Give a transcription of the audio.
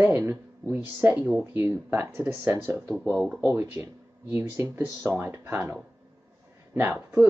Then reset your view back to the center of the world origin using the side panel. Now, for